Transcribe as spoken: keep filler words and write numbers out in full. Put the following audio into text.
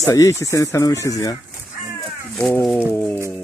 İyi ki seni tanımışız ya. Oo.